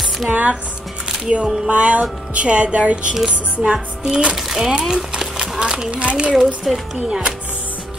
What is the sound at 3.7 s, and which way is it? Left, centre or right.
Speech, right.